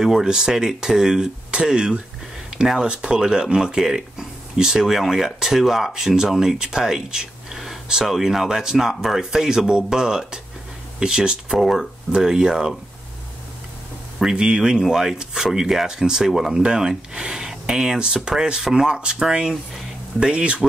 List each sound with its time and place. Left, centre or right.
0.0 s speech: centre
14.4 s speech: centre
16.3 s speech: centre
16.5 s speech: centre